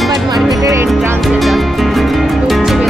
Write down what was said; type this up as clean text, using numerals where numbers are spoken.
মার্কেটের এন্ট্রান্স এটা, ঢুকছি।